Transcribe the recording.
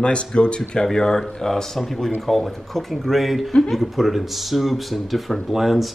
Nice go-to caviar. Some people even call it like a cooking grade. You could put it in soups and different blends.